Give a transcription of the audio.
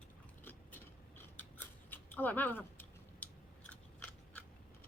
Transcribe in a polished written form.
อร่อยมากเลยค่ะ